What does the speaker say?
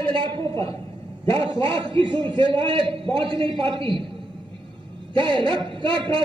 इलाकों पर जहां स्वास्थ्य की सेवाएं पहुंच नहीं पाती हैं, चाहे रक्त का।